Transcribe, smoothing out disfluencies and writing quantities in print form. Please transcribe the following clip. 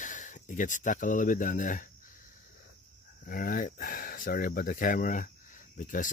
It gets stuck a little bit down there. All right, sorry about the camera because